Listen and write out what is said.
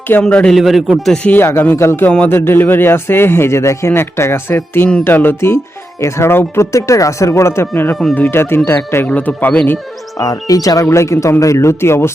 আমরা ডেলিভারি করতেছি, আগামীকালকেও আমাদের ডেলিভারি আছে। এই যে দেখেন একটা গাছে তিনটা লতি। এছাড়াও প্রত্যেকটা গাছের গোড়াতে আপনি এরকম দুইটা তিনটা একটা এগুলো তো পাবেনই। আর এই চারাগুলাই কিন্তু আমরা এই লতি অবস্থা।